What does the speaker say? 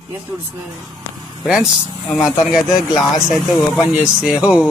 Friends మొత్తానికి అయితే glass అయితే ఓపెన్ చేస్తే.